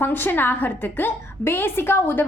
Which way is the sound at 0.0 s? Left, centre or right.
Left.